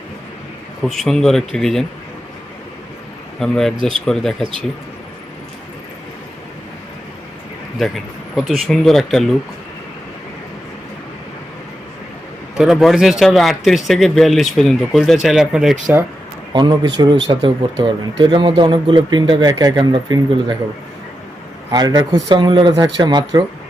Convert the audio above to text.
খুব সুন্দর একটি ডিজাইন, আমরা অ্যাডজাস্ট করে দেখাচ্ছি। দেখেন কত সুন্দর একটা লুক। তো এটা বডি সাইজটা হবে 38 থেকে 42 পর্যন্ত। কলিটা চাইলে আপনারা এক্সট্রা অন্য কিছুর সাথেও পড়তে পারবেন। তো এটার মধ্যে অনেকগুলো প্রিন্ট হবে, একে একে আমরা প্রিন্টগুলো দেখাবো। আর এটা খুচরা মূল্যটা থাকছে মাত্র